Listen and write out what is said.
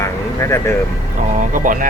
ลังน่าจะเดิม อ๋อ ก็เบาะหน้า